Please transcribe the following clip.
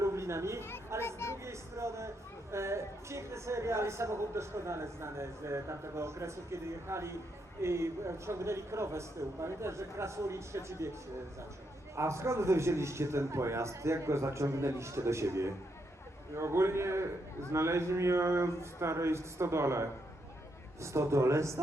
Lublinami, ale z drugiej strony piękny serial i samochód doskonale znany z tamtego okresu, kiedy jechali i ciągnęli krowę z tyłu. Pamiętasz, że Krasuli trzeci bieg się zaczął. A skąd wy wzięliście ten pojazd? Jak go zaciągnęliście do siebie? I ogólnie znaleźliśmy ją w starej stodole. W stodole?